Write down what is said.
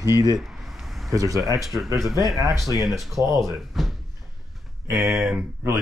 Heat it, because there's a vent actually in this closet, and really